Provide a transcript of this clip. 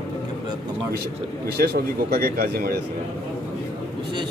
ಪ್ರಯತ್ನ ಮಾಡಿ. ವಿಶೇಷವಾಗಿ ಗೋಕಾಕೆ ಕಾಳಜಿ ಮಾಡಿ ಸರ್. ವಿಶೇಷ.